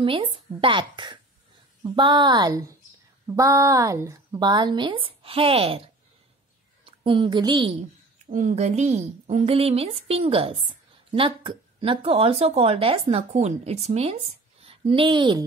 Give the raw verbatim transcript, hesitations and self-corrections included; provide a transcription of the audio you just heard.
Means back. बाल, बाल, बाल means hair. उंगली, उंगली, उंगली means fingers. नख, नख also called as nakhun. It means nail.